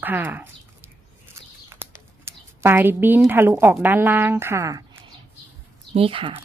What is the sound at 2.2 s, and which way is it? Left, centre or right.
A woman's voice, centre.